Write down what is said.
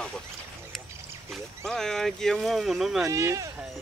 Aya, kie mo mũno manie.